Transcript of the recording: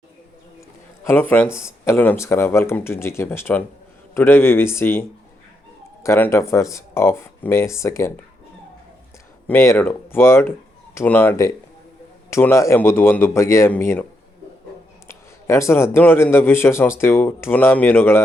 Hello friends, ಎಲ್ಲರೂ ನಮಸ್ಕಾರ. Welcome to GK Best One. Today we will see current affairs of May 2nd. May 2, World Tuna Day. Tuna ಎಂಬುದು ಒಂದು ಬಗೆಯ ಮೀನು. 2017ರಿಂದ ವಿಶ್ವಸಂಸ್ಥೆಯು ಟೂನಾ ಮೀನುಗಳ.